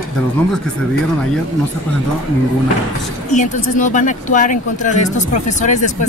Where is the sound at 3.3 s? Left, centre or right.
Left.